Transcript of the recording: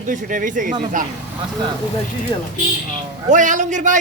200 টাকা বেঁচে গেছি, যা। ওই আলমগীর ভাই।